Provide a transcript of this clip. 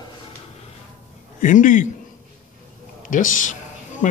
Indy. This, my